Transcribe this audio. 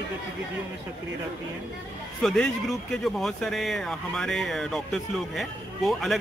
गतिविधियों में सक्रिय रहती हैं? स्वदेश ग्रुप के जो बहुत सारे हमारे डॉक्टर्स लोग हैं वो अलग।